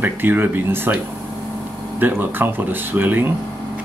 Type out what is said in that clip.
Bacteria be inside. That will account for the swelling.